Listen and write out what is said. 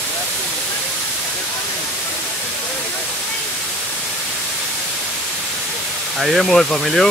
Ahí vemos el familión.